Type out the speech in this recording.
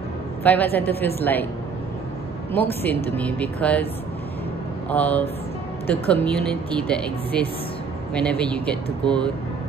Five Arts Centre feels like Moksin to me because of the community that exists whenever you get to go.